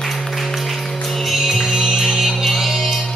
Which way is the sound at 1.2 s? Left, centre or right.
Centre.